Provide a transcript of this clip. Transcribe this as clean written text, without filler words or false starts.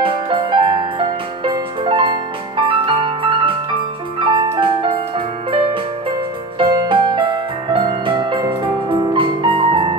(no speech)